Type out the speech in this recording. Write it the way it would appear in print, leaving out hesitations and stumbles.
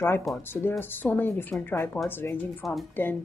Tripods. So there are so many different tripods ranging from 10